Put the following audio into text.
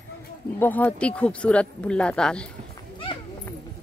बहुत ही खूबसूरत भुल्ला ताल।